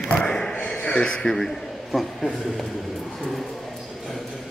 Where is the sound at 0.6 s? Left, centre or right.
Left.